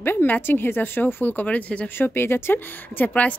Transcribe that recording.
Matching হেজাব সহ, ফুল coverage হেজাব সহ পেয়ে যাচ্ছেন। আচ্ছা, প্রাইস।